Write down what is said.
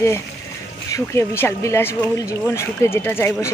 যে সুখে বিশাল বিলাসবহুল জীবন, সুখে যেটা চাইবো।